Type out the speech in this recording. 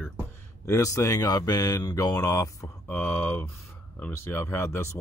This thing I've been going off of, let me see, I've had this